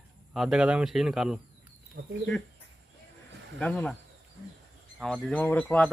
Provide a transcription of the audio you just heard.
আর দেখা আমি সেই জন্য কাটলাম। জানো না আমার দিদিমা করে খুব।